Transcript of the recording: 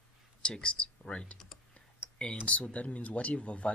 text, right? And so that means whatever